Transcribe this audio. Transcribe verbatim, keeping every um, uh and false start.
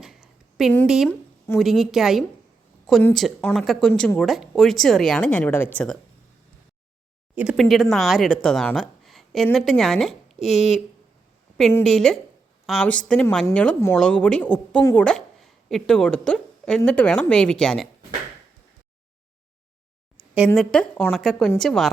പിണ്ടിയും മുരിങ്ങയ്ക്കായും കൊഞ്ച്, ഉണക്കക്കൊഞ്ചും കൂടെ ഒഴിച്ചു കറിയാണ് ഞാനിവിടെ വെച്ചത്. ഇത് പിണ്ടിയുടെ നാരെടുത്തതാണ്. എന്നിട്ട് ഞാൻ ഈ പിണ്ടിയിൽ ആവശ്യത്തിന് മഞ്ഞളും മുളക് പൊടിയും ഉപ്പും കൂടെ ഇട്ട് കൊടുത്ത് എന്നിട്ട് വേണം വേവിക്കാൻ. എന്നിട്ട് ഉണക്കക്കൊഞ്ച് വറ.